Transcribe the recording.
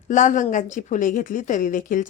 लाल रंगांची फुले घेतली तरी देखील.